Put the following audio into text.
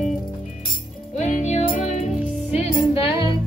When you're sitting back.